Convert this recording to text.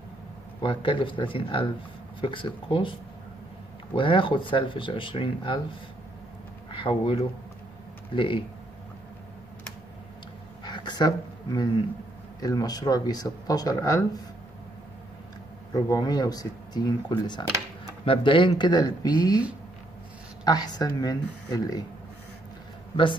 وهتكلف 30,000 fixed cost، وهاخد salvage 20,000 أحوله ل A. هكسب من المشروع B 16,460 كل سنة. مبدئيا كده ال B أحسن من ال A بس.